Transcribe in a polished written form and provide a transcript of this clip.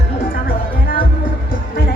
จะให้ได้ลำไปไหล